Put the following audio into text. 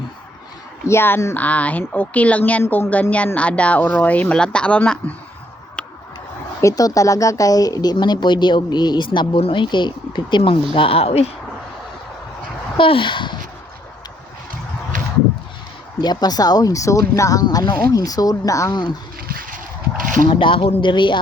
Yan, okay lang yan kung ganyan ada oroy, malata ra na. Ito talaga kay di man ni pwede og iisnabon oy kay piti manggaa oy. Ah. Di pa sa oh, hingsod na ang ano oh, hingsod na ang mga dahon diri.